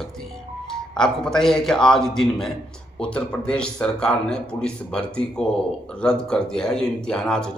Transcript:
सकती हैं। आपको पता ही है कि आज दिन में उत्तर प्रदेश सरकार ने पुलिस भर्ती को रद्द कर दिया है। जो इम्तिहानात।